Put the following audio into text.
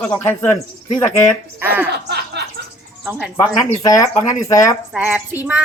ก็ต้อง cancel ศรีสะเกษ ต้องแคน บางนั้นนี่แซบบางนั้นนี่แซบ แสบซีมา